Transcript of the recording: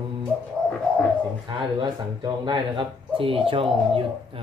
สินค้าหรือว่าสั่งจองได้นะครับ ที่ช่อง